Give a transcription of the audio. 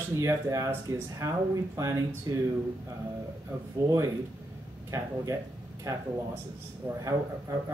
You have to ask is, how are we planning to avoid capital losses, or how are